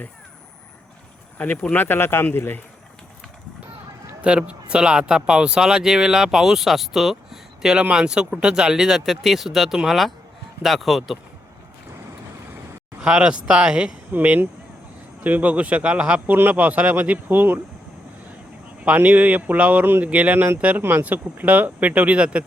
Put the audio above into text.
आणि पुन्हा त्याला काम दिलं आहे. तर चला, आता पावसाला जे वेळेला पाऊस असतो त्यावेळेला माणसं कुठं चालली जातात ते सुद्धा तुम्हाला दाखवतो. हा रस्ता आहे मेन, तुम्ही बघू शकाल. हा पूर्ण पावसाळ्यामध्ये फुल पाणी या पुलावरून गेल्यानंतर माणसं कुठलं पेटवली जातात.